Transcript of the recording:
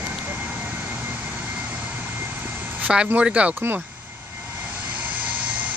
5 more to go. Come on.